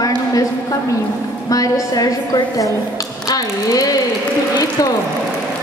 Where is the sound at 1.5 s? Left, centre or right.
Left.